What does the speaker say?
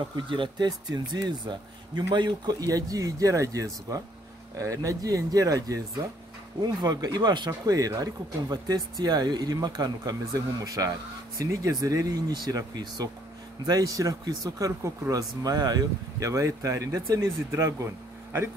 Kugira taste nziza nyuma y'uko iyagiye igeragezwa, nagiye ngerageza, wumvaga ibasha kwera ariko ukumva taste yayo irimo akantu kameze nk'umushari. Sinigeze rero iyinyishyira ku isoko, nzayishyira ku isoko ariko croisement yayo yabaye tari, ndetse n'izi dragon ariko.